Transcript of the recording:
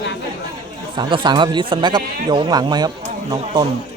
3-3ครับพิลิสซันแบ็กครับโยงหลังมาครับน้องต้น